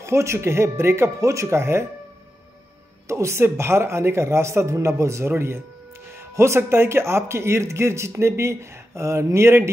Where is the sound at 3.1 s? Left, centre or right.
Right.